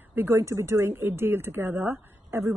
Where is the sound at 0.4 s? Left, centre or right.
Right.